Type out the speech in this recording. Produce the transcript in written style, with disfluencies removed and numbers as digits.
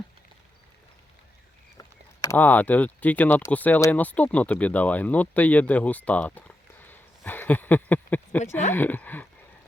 А, ти ж тільки надкусила і наступну тобі давай. Ну ти є дегустатор. Смачна?